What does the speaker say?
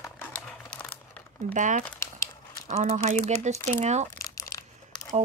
Back. I don't know how you get this thing out. Oh.